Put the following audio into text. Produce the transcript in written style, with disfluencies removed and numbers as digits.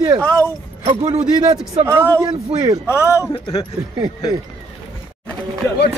او حقوا وديناتك صبحوا ديال الفوير. او.